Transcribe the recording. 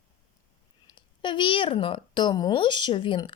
Вірно, тому що він